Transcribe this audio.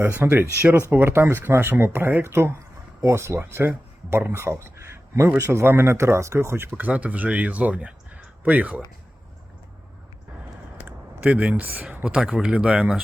Смотрите, ще раз повертаємось к нашому проекту Осло. Це Барнхаус. Ми вийшли з вами на тераску, я хочу показати вже її зовні. Поїхали. Тиденьц. Отак виглядає наш.